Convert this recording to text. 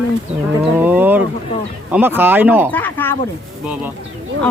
โอ้ เอามาขายเนาะ สาขาบ่นี่ บ่ บ่